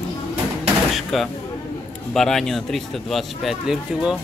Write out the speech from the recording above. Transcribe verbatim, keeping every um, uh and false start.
Ножка баранина триста двадцать пять лир кило.